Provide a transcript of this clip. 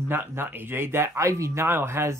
Not AJ, that Ivy Nile has